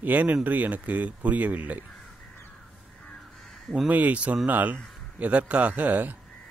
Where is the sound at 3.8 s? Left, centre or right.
Right.